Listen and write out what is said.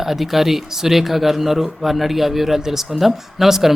అధికారి సురేఖ గారు ఉన్నారు. వారిని అడిగి ఆ వివరాలు తెలుసుకుందాం. నమస్కారం.